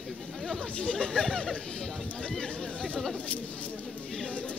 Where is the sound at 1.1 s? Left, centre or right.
Centre.